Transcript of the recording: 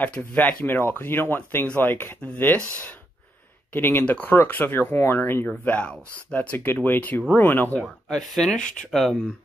I have to vacuum it all because you don't want things like this getting in the crooks of your horn or in your valves. That's a good way to ruin a horn. I finished.